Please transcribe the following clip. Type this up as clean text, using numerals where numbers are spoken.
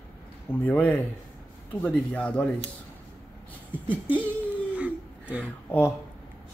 O meu é tudo aliviado, olha isso. Ó.